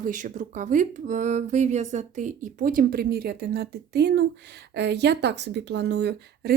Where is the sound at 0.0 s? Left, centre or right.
Right.